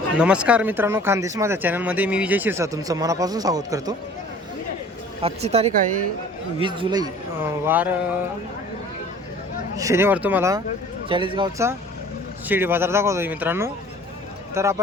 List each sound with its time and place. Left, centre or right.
0.2 s speech: centre
5.2 s speech: centre
9.7 s speech: centre